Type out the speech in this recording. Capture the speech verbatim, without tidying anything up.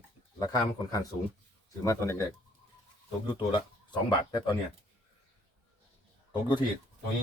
ราคามันค่อนข้างสูงซื้อมาตอนแรกๆตกอยู่ตัวละสองบาท แต่ตอนเนี้ย ตกอยู่ที่ตัวนี้